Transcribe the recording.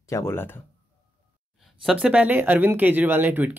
क्या बोला था। सबसे पहले अरविंद केजरीवाल ने ट्वीट।